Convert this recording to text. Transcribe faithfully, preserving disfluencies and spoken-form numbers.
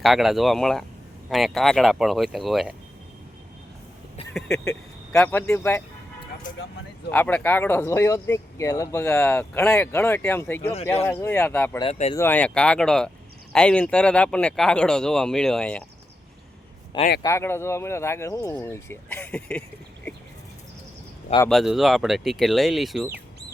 કાગડા જોવા મળે. અહીંયા કાગડા પણ હોય તો હોય. કા પ્રદીપભાઈ, આપણે કાગડો જોયો જ નહીં કે લગભગ ઘણા ઘણો ટાઈમ થઈ ગયો, પહેલા જોયા હતા આપણે. અત્યારે જો અહીંયા કાગડો આવીને તરત આપણને કાગડો જોવા મળ્યો. અહીંયા અહીંયા કાગડો જોવા મળ્યો તો આગળ શું હોય છે? આ બાજુ જો આપણે ટિકિટ લઈ લઈશું.